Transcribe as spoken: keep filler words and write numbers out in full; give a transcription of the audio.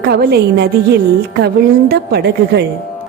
கவலை நதியில் கவிழ்ந்த படகுகள்.